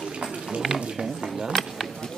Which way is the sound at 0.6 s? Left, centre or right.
Centre.